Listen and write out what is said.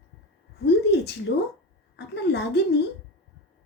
হুল দিয়েছিল? আপনার লাগেনি?